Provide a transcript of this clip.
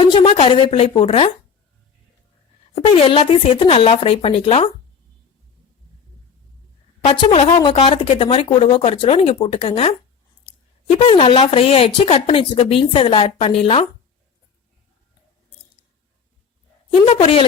கொஞ்சமாக கருவேப்பிலை போடுறேன். இப்போ இது எல்லாத்தையும் சேர்த்து நல்லா ஃப்ரை பண்ணிக்கலாம். பச்சை மிளகா உங்க காரத்துக்கு ஏற்ற மாதிரி கூடவோ குறைச்சலோ நீங்க போட்டுக்கோங்க. இப்போ இது நல்லா ஃப்ரை ஆயிடுச்சு. கட் பண்ணி வச்சிருக்க பீன்ஸ் அதில் ஆட் பண்ணிடலாம். இந்த பொரியலுக்கு.